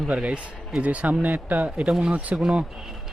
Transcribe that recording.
guys, এই যে সামনে একটা, এটা মনে হচ্ছে কোনো